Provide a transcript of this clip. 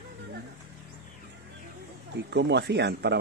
¿Y cómo hacían para